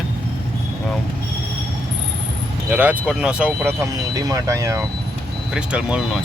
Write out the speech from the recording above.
રાજકોટનો સૌ પ્રથમ ડીમાર્ટ અહીંયા ક્રિસ્ટલ મોલનો.